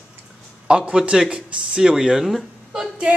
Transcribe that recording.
Aquatic Celian. Look, Dad.